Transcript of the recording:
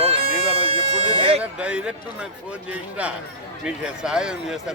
Leader చెప్పుండి, లేదా direct నాకు phone చేసినా మీకు సాయం చేస్తాను.